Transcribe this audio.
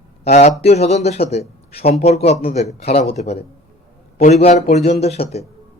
আর আত্মীয় স্বজনদের সাথে সম্পর্ক আপনাদের খারাপ হতে পারে। পরিবার পরিজনদের সাথে।